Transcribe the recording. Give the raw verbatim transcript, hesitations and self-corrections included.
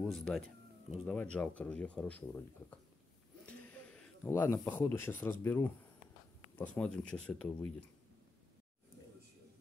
Его сдать. Но сдавать жалко, ружье хорошее вроде как. Ну ладно, походу сейчас разберу. Посмотрим, что с этого выйдет.